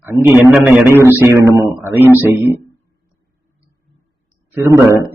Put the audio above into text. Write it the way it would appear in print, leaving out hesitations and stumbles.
அங்கே என்னென்ன இடையூறு செய்ய வேண்டுமோ அதையும் செய்ய திரும்ப.